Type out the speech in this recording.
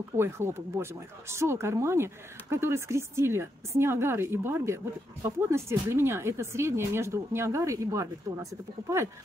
Ой, хлопок, боже мой. Шелк Армани, который скрестили с Ниагарой и Барби. Вот по плотности для меня это среднее между Ниагарой и Барби, кто у нас это покупает.